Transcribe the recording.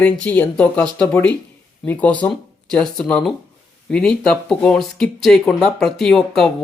ఎంతో కష్టపడి మీకోసం చేస్తున్నాను. విని స్కిప్ చేయకుండా ప్రతి ఒక్క.